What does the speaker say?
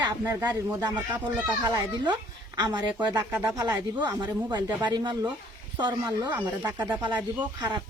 আপনার গাড়ির মধ্যে আমার কাপড় লতা ফালাই দিল, আমারে কয় ধাক্কা দা ফালাই দিব, আমারে মোবাইল দিয়ে বাড়ি মারলো, চর মারলো, আমারে ধাক্কা দা ফালাই দিব, খারাপ।